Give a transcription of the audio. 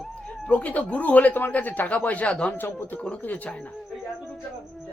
প্রকৃত গুরু হলে তোমার কাছে টাকা পয়সা, ধন সম্পত্তি কোনো কিছু চায় না।